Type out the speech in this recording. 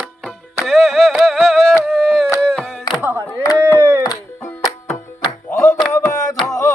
ও বাবা।